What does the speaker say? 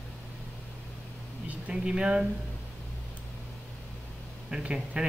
20 땡기면 이렇게 되네요.